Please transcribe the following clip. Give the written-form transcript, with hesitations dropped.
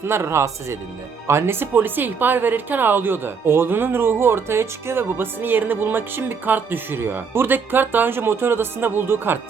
Rahatsız edildi. Annesi polise ihbar verirken ağlıyordu. Oğlunun ruhu ortaya çıkıyor ve babasının yerini bulmak için bir kart düşürüyor. Buradaki kart daha önce motor odasında bulduğu kart.